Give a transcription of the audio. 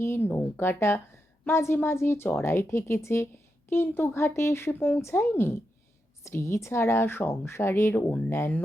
নৌকাটা মাঝে মাঝে চড়াই ঠেকেছে, কিন্তু ঘাটে এসে পৌঁছায়নি। স্ত্রী ছাড়া সংসারের অন্যান্য।